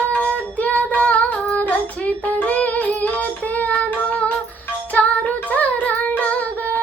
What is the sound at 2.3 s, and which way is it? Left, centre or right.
Music, left.